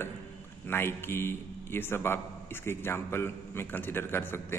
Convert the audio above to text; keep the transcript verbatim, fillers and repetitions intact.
Nike, ये सब आप इसके एग्जाम्पल में कंसिडर कर सकते हैं।